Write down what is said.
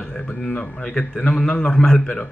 No, el que tenemos, no el normal, pero